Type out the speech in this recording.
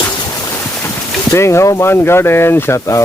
Ting Home and Garden, shout out.